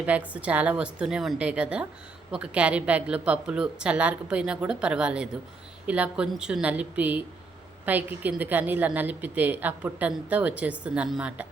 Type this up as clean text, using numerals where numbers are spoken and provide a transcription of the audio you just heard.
Bags చాలా వస్తూనే ఉంటాయి కదా. ఒక క్యారీ బ్యాగ్లో పప్పులు చల్లారకపోయినా కూడా పర్వాలేదు, ఇలా కొంచెం నలిపి పైకి కింద కానీ ఇలా నలిపితే ఆ పుట్టంతా వచ్చేస్తుంది అనమాట.